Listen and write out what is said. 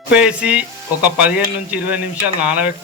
ఉప్పు వేసి ఒక 15 నుంచి 20 నిమిషాలు నానబెట్టుకు.